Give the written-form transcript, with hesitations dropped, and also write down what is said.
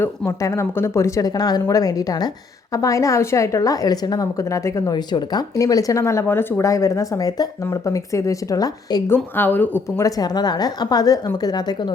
മുട്ടേനെ നമുക്കൊന്ന് പൊരിച്ചെടുക്കണം, അതിനും കൂടെ വേണ്ടിയിട്ടാണ്. അപ്പോൾ അതിനാവശ്യമായിട്ടുള്ള വെളിച്ചെണ്ണ നമുക്കിതിനകത്തേക്കൊന്ന് ഒഴിച്ചു കൊടുക്കാം. ഇനി വെളിച്ചെണ്ണ നല്ലപോലെ ചൂടായി വരുന്ന സമയത്ത് നമ്മളിപ്പോൾ മിക്സ് ചെയ്ത് വെച്ചിട്ടുള്ള എഗ്ഗും ആ ഒരു ഉപ്പും കൂടെ ചേർന്നതാണ്. അപ്പോൾ അത് നമുക്കിതിനകത്തേക്കൊന്ന്